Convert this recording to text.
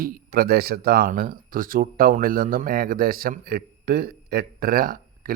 പ്രദേശത്താണ്. തൃശ്ശൂർ ടൗണിൽ നിന്നും ഏകദേശം 8-8.5.